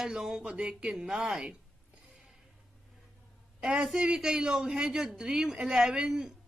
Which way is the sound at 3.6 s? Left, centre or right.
Centre.